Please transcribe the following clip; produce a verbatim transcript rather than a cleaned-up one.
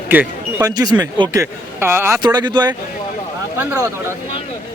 Okay, पंचवीस मे. Okay, आ- आज थोडा किती आहे? पंधरा थोडा.